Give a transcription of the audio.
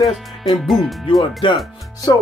And boom, you are done. So